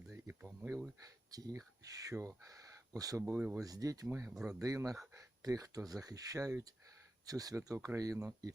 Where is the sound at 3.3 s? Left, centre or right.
Right.